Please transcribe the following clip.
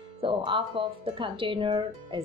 So half of the container is